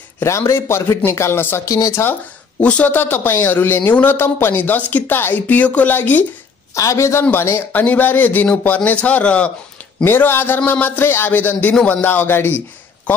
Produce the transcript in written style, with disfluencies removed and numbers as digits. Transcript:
राम्रै प्रफिट निकाल्न सकिनेछ। उसो त तपाईहरूले न्यूनतम पनि 10 किता आइपिओ को लागि आवेदन भने अनिवार्य दिनुपर्नेछ र मेरो आधारमा मात्रै आवेदन दिनुभन्दा अगाडि।